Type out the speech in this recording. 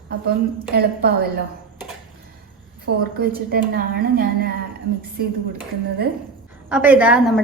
അപ്പം എളുപ്പമാവല്ലോ. ഫോർക്ക് വെച്ചിട്ട് തന്നെയാണ് ഞാൻ മിക്സ് ചെയ്ത് കൊടുക്കുന്നത്. അപ്പോൾ ഇതാ നമ്മുടെ